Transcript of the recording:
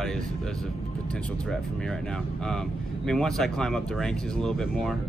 Is a potential threat for me right now. I mean, once I climb up the rankings a little bit more,